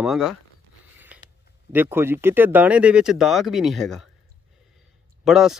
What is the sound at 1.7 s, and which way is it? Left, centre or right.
Speech, centre.